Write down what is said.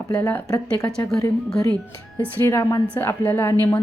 आपल्याला प्रत्येकाच्या घरी घरी श्रीरामांचं आपल्याला.